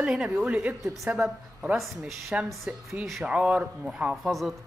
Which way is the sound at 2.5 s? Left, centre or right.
Centre.